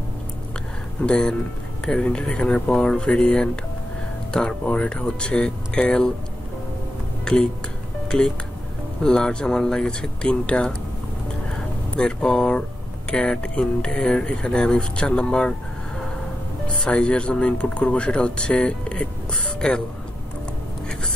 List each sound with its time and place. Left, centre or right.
1.0 s speech: centre
8.1 s speech: centre
12.0 s speech: centre
16.6 s speech: centre